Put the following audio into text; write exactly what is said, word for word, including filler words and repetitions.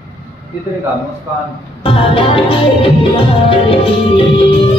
इतने का मुस्कान।